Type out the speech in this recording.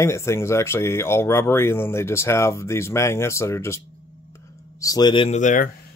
Magnet thing is actually all rubbery, and then they just have these magnets that are just slid into there.